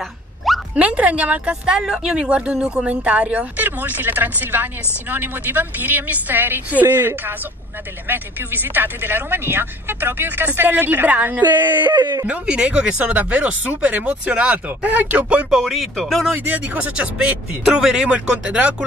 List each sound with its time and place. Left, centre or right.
0.7 s speech: centre
11.8 s speech: right
12.3 s speech: centre
15.6 s speech: centre
16.4 s speech: right